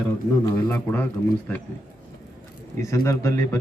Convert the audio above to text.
ಇರೋದನ್ನ ನಾವೆಲ್ಲ ಕೂಡ ಗಮನಿಸ್ತಾ ಇದ್ವಿ. ಈ ಸಂದರ್ಭದಲ್ಲಿ.